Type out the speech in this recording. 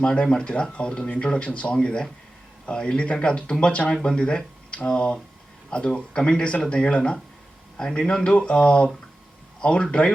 ಮಾಡೇ ಮಾಡ್ತೀರಾ. ಅವ್ರದ್ದೊಂದು ಇಂಟ್ರೊಡಕ್ಷನ್ ಸಾಂಗ್ ಇದೆ. ಇಲ್ಲಿ ತನಕ ಅದು ತುಂಬ ಚೆನ್ನಾಗಿ ಬಂದಿದೆ. ಅದು ಕಮಿಂಗ್ ಡೇಸಲ್ಲಿ ಅದನ್ನ ಹೇಳೋಣ. ಆ್ಯಂಡ್ ಇನ್ನೊಂದು, ಅವ್ರು ಡ್ರೈವ್.